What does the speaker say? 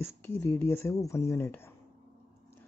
इसकी रेडियस है वो 1 यूनिट है।